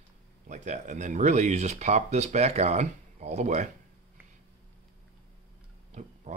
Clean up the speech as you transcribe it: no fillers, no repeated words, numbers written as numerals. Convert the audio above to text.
Like that. And then really you just pop this back on all the way. Oh, wrong.